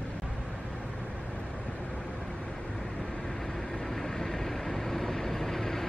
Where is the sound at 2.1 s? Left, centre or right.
Centre.